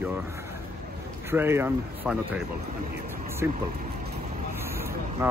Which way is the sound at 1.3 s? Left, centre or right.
Centre.